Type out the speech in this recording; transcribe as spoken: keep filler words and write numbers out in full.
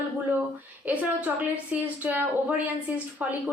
গুলো, এছাড়াও chocolate cyst, ovarian cyst, follicular.